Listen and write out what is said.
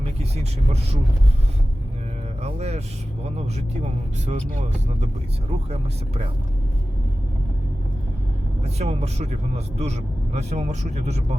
Якийсь інший маршрут. Але ж воно в житті вам все одно знадобиться. Рухаємося прямо. На цьому маршруті дуже багато.